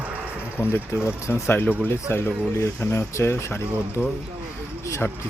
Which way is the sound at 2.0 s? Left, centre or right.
Left.